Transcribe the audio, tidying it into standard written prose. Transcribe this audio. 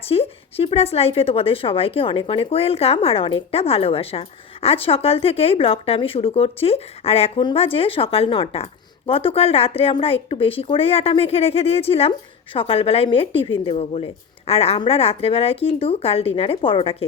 শিপ্রাস লাইফে তোমাদের সবাইকে অনেক অনেক welcome আর অনেকটা ভালোবাসা। আজ সকাল থেকেই ব্লগটা আমি শুরু করছি, আর এখন বাজে সকাল 9টা। গতকাল রাত্রে আমরা একটু বেশি করেই আটা মেখে রেখে দিয়েছিলাম, সকালবেলায় মেয়ের টিফিন দেবো বলে। আর আমরা রাত্রেবেলায় কিন্তু কাল ডিনারে পরোটা খেয়ে।